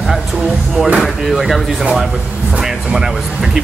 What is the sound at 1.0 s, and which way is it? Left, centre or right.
Speech, centre.